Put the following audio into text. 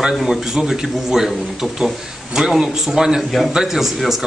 Попередньому епізоду, який був виявлений. Тобто виявлено псування. Дайте я скажу.